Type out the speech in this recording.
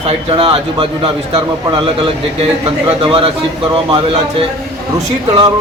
60 જણા આજુબાજુના વિસ્તારમાં પણ અલગ અલગ જગ્યાએ તંત્ર દ્વારા શિફ્ટ કરવામાં આવેલા છે. ઋષિ તળાવ.